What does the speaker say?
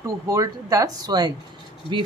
To hold the soil.